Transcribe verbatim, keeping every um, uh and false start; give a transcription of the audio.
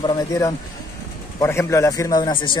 Prometieron, por ejemplo, la firma de una cesión.